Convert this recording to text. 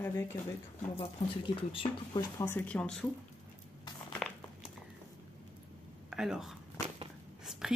Avec. Bon, on va prendre celle qui est au-dessus. Pourquoi je prends celle qui est en dessous? Alors,